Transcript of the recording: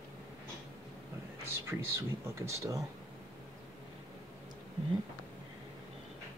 But it's pretty sweet looking still.